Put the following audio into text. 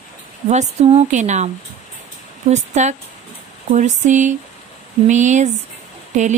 वस्तुओं के नाम: पुस्तक, कुर्सी, मेज़, टेलीविजन।